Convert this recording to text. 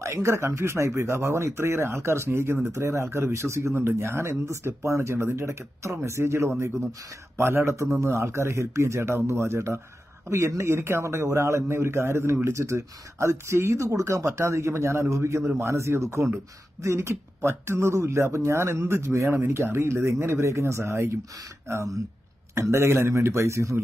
ഭയങ്കര കൺഫ്യൂഷൻ ആയിപ്പോയി. ഭഗവാൻ ഇത്രയേറെ ആൾക്കാർ സ്നേഹിക്കുന്നുണ്ട്, ഇത്രയേറെ ആൾക്കാർ വിശ്വസിക്കുന്നുണ്ട്, ഞാൻ എന്ത് സ്റ്റെപ്പാണ് ചെയ്യേണ്ടത്? ഇതിന്റെ ഇടയ്ക്ക് എത്ര മെസ്സേജുകൾ വന്നേക്കുന്നു പലയിടത്തു നിന്ന്, ആൾക്കാരെ ഹെൽപ്പ് ചെയ്യാൻ ചേട്ടാ ഒന്ന് വാ ചേട്ടാ. അപ്പോൾ എനിക്കാണെന്നുണ്ടെങ്കിൽ ഒരാൾ എന്നെ ഒരു കാര്യത്തിന് വിളിച്ചിട്ട് അത് ചെയ്തു കൊടുക്കാൻ പറ്റാതിരിക്കുമ്പോൾ ഞാൻ അനുഭവിക്കുന്ന ഒരു മാനസിക ദുഃഖമുണ്ട്. ഇത് എനിക്ക് പറ്റുന്നതുമില്ല. അപ്പം ഞാൻ എന്ത് വേണം എനിക്കറിയില്ല, ഇത് എങ്ങനെ ഇവരെയൊക്കെ ഞാൻ സഹായിക്കും? എന്റെ കയ്യിൽ അതിനു വേണ്ടി പൈസയൊന്നുമില്ല.